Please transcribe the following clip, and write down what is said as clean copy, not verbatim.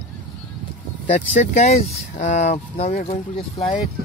That's it, guys. Now we are going to just fly it.